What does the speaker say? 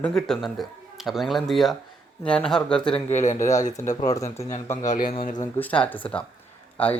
കിട്ടുന്നുണ്ട്. അപ്പോൾ നിങ്ങൾ എന്ത് ചെയ്യുക, ഞാൻ ഹർ ഘർ തിരംഗയിൽ എന്റെ രാജ്യത്തിന്റെ പ്രവർത്തനത്തിൽ ഞാൻ പങ്കാളിയെന്ന് പറഞ്ഞിട്ട് നിങ്ങൾക്ക് സ്റ്റാറ്റസ് ഇടാം.